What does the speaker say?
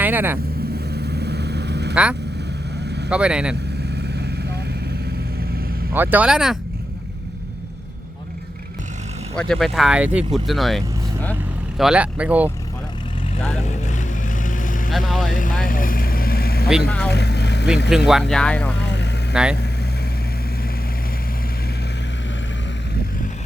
นนั่นน่ะ ฮะ เขาไปไหนนั่น อ๋อจอดแล้วนะ ว่าจะไปถ่ายที่ขุดซะหน่อย ฮะ จอดแล้วไมโคร พอแล้วย้ายแล้ว ย้ายมาเอาไอ้ไม้ วิ่ง มาเอา วิ่งครึ่งวันย้ายเนาะ ไหน